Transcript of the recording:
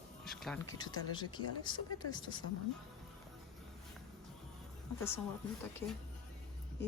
Szklanki czy talerzyki, ale w sumie to jest to samo, nie? A te są ładne takie.